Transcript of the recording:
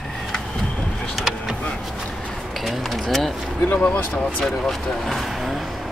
כן, את זה. תגיד לו ממש, אתה רוצה לראות.